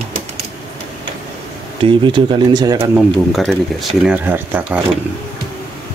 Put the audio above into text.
Di video kali ini saya akan membongkar ini guys. Ini harta karun.